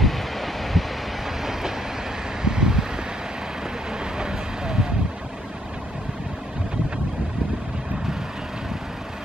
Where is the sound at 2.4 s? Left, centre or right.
Centre.